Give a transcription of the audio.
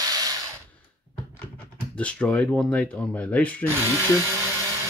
Destroyed one night on my live stream on YouTube.